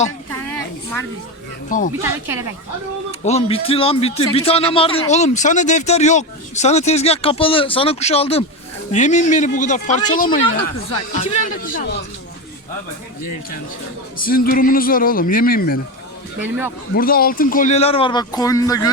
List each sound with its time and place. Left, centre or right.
2.0 s speech: centre
3.1 s a man's voice: centre
14.2 s speech: left
16.4 s speech: centre
16.9 s a man's voice: left; by 18.9 s centre